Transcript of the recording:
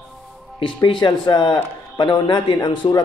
Special sa panahon natin ang Surat.